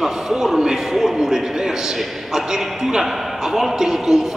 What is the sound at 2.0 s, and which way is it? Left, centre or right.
A man's voice, centre.